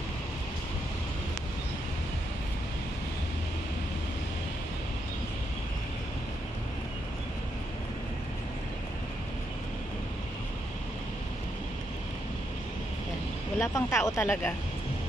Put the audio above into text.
Yan. Wala pang tao talaga.